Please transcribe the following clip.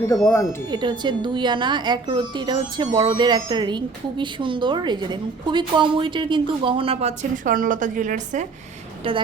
এটা বড় আংটি। এটা হচ্ছে 2 আনা 1 রত্তি। এটা হচ্ছে বড়দের একটা রিং, খুবই সুন্দর। এই যে দেখুন, খুবই কম ওয়েটের কিন্তু গহনা পাচ্ছেন স্বর্ণলতা জুয়েলার্সে। এটা।